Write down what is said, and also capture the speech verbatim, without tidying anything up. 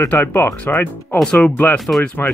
Type box, right? Also, Blastoise, my